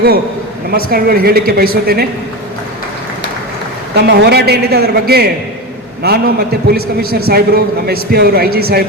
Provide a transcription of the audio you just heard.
ನಮಸ್ಕಾರಗಳು ಹೇಳಲಿಕ್ಕೆ ಬಯಸುತ್ತೇನೆ. ತಮ್ಮ ಹೋರಾಟ ಏನಿದೆ, ಅದರ ಬಗ್ಗೆ ನಾನು ಮತ್ತು ಪೊಲೀಸ್ ಕಮಿಷನರ್ ಸಾಹೇಬರು, ನಮ್ಮ SP ಅವರು, IG ಸಾಹೇಬರು.